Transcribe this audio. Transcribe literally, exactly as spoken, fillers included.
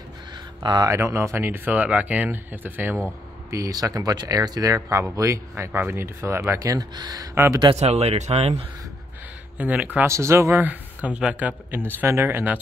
Uh, I don't know if I need to fill that back in, if the fan will be sucking a bunch of air through there, probably. I probably need to fill that back in, uh, but that's at a later time. And then it crosses over, comes back up in this fender, and that's